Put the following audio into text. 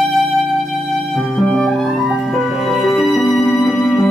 (no speech)